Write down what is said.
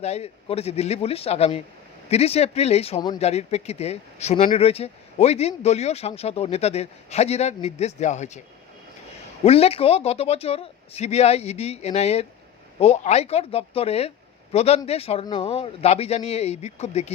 দায়ের করেছে দিল্লি পুলিশ। আগামী 30শে এপ্রিল এই সমন জারির প্রেক্ষিতে শুনানি রয়েছে। ওই দিন দলীয় সাংসদ ও নেতাদের হাজিরার নির্দেশ দেওয়া হয়েছে। উল্লেখ্য, গত বছর CBI, ED, NIA ও আয়কর দপ্তরের প্রধানদের সরানোর দাবি জানিয়ে এই বিক্ষোভ দেখিয়ে।